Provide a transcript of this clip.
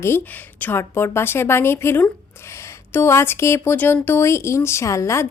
আগেই ঝটপট বাসায় বানিয়ে ফেলুন। তো আজকে এ পর্যন্তই, ইনশাল্লাহ।